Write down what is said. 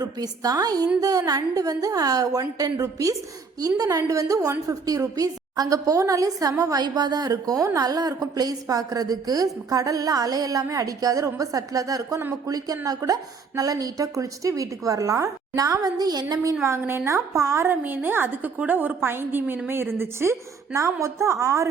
Rupees தான். இந்த நண்டு வந்து 110 ருபீஸ். இந்த நண்டு வந்து 150 ருபீஸ். அங்கே போனாலே செம வைபாக தான் இருக்கும். நல்லா இருக்கும் பிளேஸ் பார்க்குறதுக்கு. கடலில் அலை எல்லாமே அடிக்காது, ரொம்ப சட்டிலாக தான் இருக்கும். நம்ம குளிக்கணும்னா கூட நல்லா நீட்டாக குளிச்சுட்டு வீட்டுக்கு வரலாம். நான் வந்து என்ன மீன் வாங்கினேன்னா பாறை மீன், அதுக்கு கூட ஒரு பைந்தி மீனுமே இருந்துச்சு. நான் மொத்தம் 6.